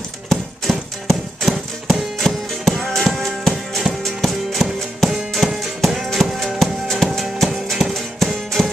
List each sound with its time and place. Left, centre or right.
0.3 s horse: centre
1.4 s music: centre